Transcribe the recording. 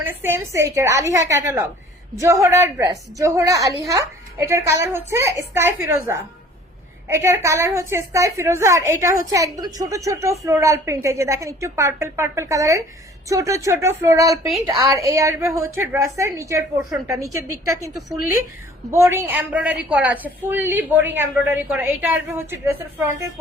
Same সেটের আলিহা catalogue, জোহরার dress, Zohra আলিহা। এটার colour হচ্ছে স্কাই ফিরোজা, এটার কালার হচ্ছে স্কাই ফিরোজা। আর এটা হচ্ছে একদম ছোট ছোট ফ্লোরাল প্রিন্ট, এই যে দেখেন একটু পার্পল পার্পল কালারের ছোট ছোট ফ্লোরাল প্রিন্ট। আর এই আসবে হচ্ছে ড্রেসের নিচের পোর্শনটা, নিচের দিকটা কিন্তু fully boring embroidery করা আছে, fully boring embroidery করা। এটা আসবে হচ্ছে ড্রেসের ফ্রন্টের।